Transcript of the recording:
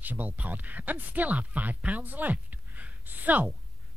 Pod and still have £5 left. So,